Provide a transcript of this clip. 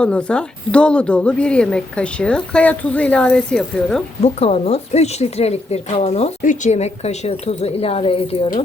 Kavanoza dolu dolu bir yemek kaşığı kaya tuzu ilavesi yapıyorum. Bu kavanoz 3 litrelik bir kavanoz. 3 yemek kaşığı tuzu ilave ediyorum.